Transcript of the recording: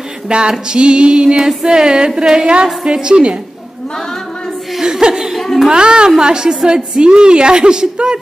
Dar cine să trăiască? Cine? Mama. Mama și soția și toate.